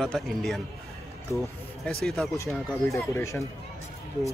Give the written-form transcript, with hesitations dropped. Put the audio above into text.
था इंडियन। तो ऐसे ही था कुछ यहाँ का भी डेकोरेशन। तो।